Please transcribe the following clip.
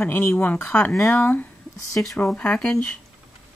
An 81 Cottonelle 6-roll package.